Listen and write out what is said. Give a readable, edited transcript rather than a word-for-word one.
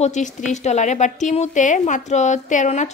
$25-30, but টিমুতে মাত্র 13 না।